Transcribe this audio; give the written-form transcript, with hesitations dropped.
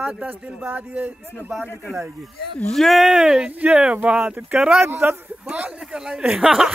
10 दिन बाद ये इसमें बाल निकल आएगी। ये बात कर रहा है, 10 बाल निकल आएगी।